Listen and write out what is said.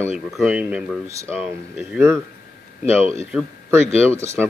Recruiting members. If you're pretty good with the sniper.